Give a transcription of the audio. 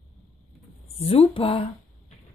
Super.